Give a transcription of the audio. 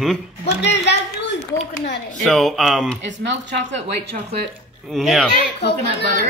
But there's actually coconut in it. So, it's milk chocolate, white chocolate, yeah, coconut butter.